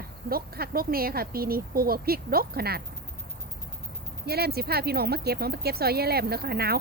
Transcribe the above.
ดกคักดกแน่ค่ะ ปีนี้ปลูกบักพริกดกขนาด ยายแหลมสิพาพี่น้องมาเก็บเนาะมาเก็บซอยยายแหลมเนาะค่ะหนาว